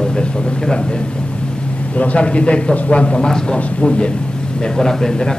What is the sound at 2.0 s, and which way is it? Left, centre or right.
A man's voice, left.